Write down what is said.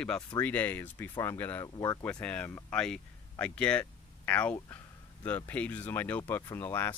About 3 days before I'm gonna work with him, I get out the pages of my notebook from the last